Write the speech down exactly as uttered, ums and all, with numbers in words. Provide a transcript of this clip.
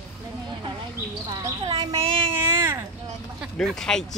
Lai me là lai gì vậy bà? Đừng có lai me nha. Đừng khai.